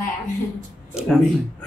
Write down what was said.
Không biết.